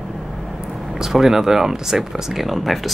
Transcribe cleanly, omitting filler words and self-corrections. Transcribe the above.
There's probably another disabled person getting on. They have to